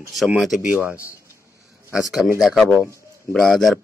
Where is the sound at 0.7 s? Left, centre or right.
Right.